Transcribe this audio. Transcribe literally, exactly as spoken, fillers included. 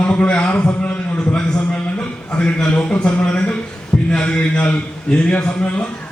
നമുക്കിവിടെ ആറ് സമ്മേളനങ്ങളുണ്ട്. ബ്രാഞ്ച് സമ്മേളനങ്ങൾ, അത് കഴിഞ്ഞാൽ ലോക്കൽ സമ്മേളനങ്ങൾ, പിന്നെ അത് കഴിഞ്ഞാൽ ഏരിയ സമ്മേളനം.